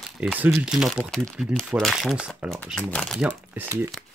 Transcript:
Et celui qui m'a porté plus d'une fois la chance, alors j'aimerais bien essayer.